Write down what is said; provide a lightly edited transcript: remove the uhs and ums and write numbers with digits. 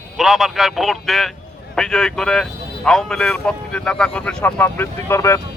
ঘোড়া মার্কায় ভোট দিয়ে বিজয়ী করে আওয়ামী লীগের প্রত্যেকটি নেতাকর্মীর সম্মান বৃদ্ধি করবেন।